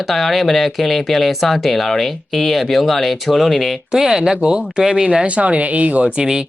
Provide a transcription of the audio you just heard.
တာယာတဲ့မနေ့ခင်းလေးပြန်လဲစတင်လာတော့တယ်။အေးရဲ့အပြုံးကလည်းချိုလို့နေတယ်။သူ့ရဲ့လက်ကိုတွဲပြီးလမ်းလျှောက်နေတဲ့အေးကိုကြည့်ပြီး